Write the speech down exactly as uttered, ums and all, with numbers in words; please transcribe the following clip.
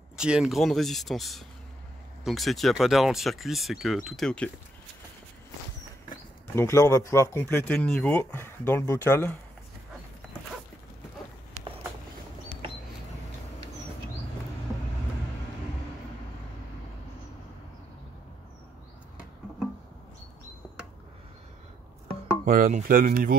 Qu'il y a une grande résistance. Donc c'est qu'il n'y a pas d'air dans le circuit, c'est que tout est ok. Donc là, on va pouvoir compléter le niveau dans le bocal. Voilà, donc là, le niveau